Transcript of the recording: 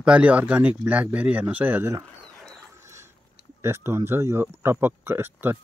Nepali organic BlackBerry हेर्नुहोस् है हजुर, यस्तो हुन्छ यो टपक्क यस्तो।